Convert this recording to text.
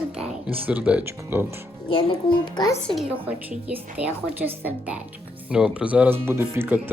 І сердечко, добре. Я не колобка сильно хочу їсти, я хочу сердечко. Добре, зараз буде пікати.